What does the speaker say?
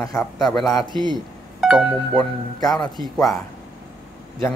นะครับ แต่เวลาที่ตรงมุมบน 9 นาทีกว่า ยัง